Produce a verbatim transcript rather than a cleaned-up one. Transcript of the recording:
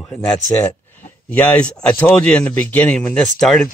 And that's it. You guys, I told you in the beginning when this started.